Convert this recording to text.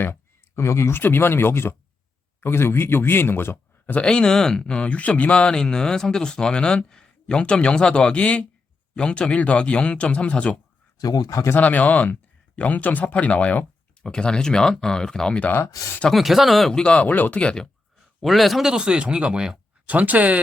그럼 여기 60점 미만이면 여기죠. 여기서 요 위에 있는 거죠. 그래서 A는 60점 미만에 있는 상대도수 더하면은 0.04 더하기 0.1 더하기 0.34죠. 그래서 요거 다 계산하면 0.48이 나와요. 계산을 해주면 이렇게 나옵니다. 자, 그러면 계산을 우리가 원래 어떻게 해야 돼요? 원래 상대도수의 정의가 뭐예요? 전체